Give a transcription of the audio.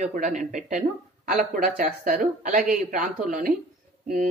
కూడా నేను పెట్టాను, అలా కూడా చేస్తారు. అలాగే ఈ ప్రాంతంలోని.